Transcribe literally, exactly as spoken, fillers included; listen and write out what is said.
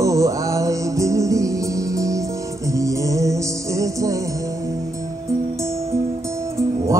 I believe in yesterday.